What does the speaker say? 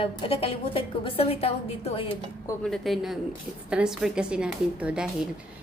Nakalimutan ko. Basta may tawag dito. Ayan, kuha muna tayo ng transfer kasi natin to dahil.